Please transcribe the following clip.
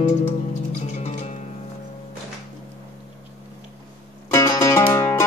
(no speech)